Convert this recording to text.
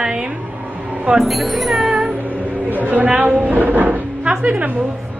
Time for Secret Santa. So now, how's we gonna move?